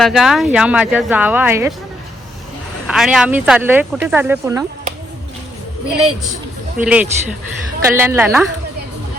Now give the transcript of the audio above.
बघा, या माझ्या जावा आहेत आणि आम्ही चाललोय. कुठे चाललोय पुन्हा? विलेज. विलेज कल्याणला ना?